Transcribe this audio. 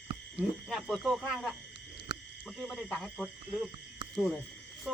เนี่ยปลดโซ่ข้างด้วย เมื่อกี้ไม่ได้สั่งให้ปลดลืม สู้เลย